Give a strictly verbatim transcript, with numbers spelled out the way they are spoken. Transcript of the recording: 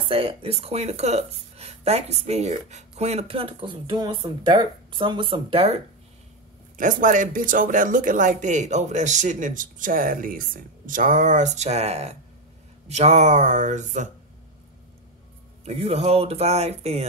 Said it's Queen of Cups. Thank you, Spirit. Queen of Pentacles was doing some dirt. Some with some dirt. That's why that bitch over there looking like that. Over there shitting in child. Listen. Jars, child. Jars. You the whole divine femme.